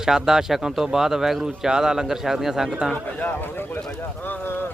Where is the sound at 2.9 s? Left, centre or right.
Left.